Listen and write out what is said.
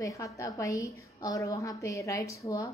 पे हाथापाई और वहाँ पे राइट्स हुआ।